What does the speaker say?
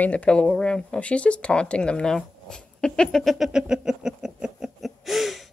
The pillow around. Oh, she's just taunting them now.